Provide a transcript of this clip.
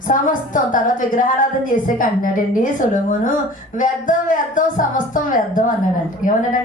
సమస్తం. తర్వాత విగ్రహారాధన చేసాక అంటున్నాడండి సొలొమోను, వ్యర్థం వ్యర్థం సమస్తం వ్యర్థం అన్నాడంట. ఏమన్నాడంటే?